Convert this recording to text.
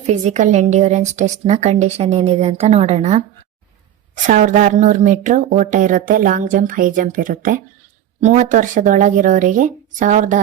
Physical endurance ಟೆಸ್ಟ್ನ condition ಏನಿದೆ ಅಂತ ನೋಡೋಣ. 1600 ಮೀಟ್ರ್ ಓಟ ಇರುತ್ತೆ, long jump, high jump ಇರುತ್ತೆ. 30 ವರ್ಷದೊಳಗಿರೋರಿಗೆ 1000.